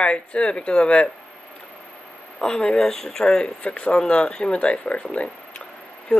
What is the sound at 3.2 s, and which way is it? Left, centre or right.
Speech, left.